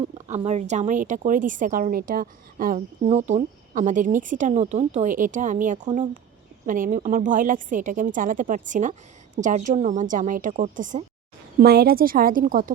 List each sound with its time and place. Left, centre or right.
0.0 s speech: right